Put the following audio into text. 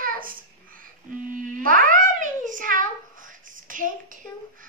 Mommy's house came to.